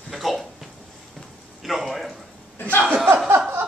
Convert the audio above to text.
Nicole, you know who I am, right?